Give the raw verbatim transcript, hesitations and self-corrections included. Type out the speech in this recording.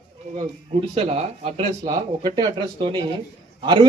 ఒక గుడిసెల అడ్రస్లా ఒకటే అడ్రస్తోని అరవై.